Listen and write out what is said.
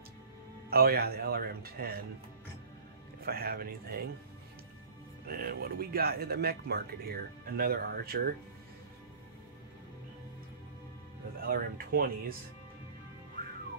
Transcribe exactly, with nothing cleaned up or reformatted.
Oh yeah, the L R M ten, if I have anything. And what do we got in the mech market here? Another Archer of L R M twenties.